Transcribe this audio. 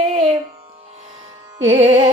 ஏ.